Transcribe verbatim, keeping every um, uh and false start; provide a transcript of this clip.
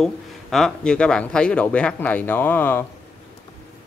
Đó, như các bạn thấy cái độ pH này nó.